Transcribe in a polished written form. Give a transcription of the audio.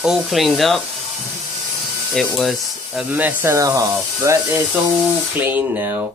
All cleaned up. It was a mess and a half, but it's all clean now.